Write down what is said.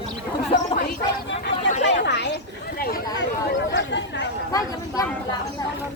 ใช่จะมันเยี่ยม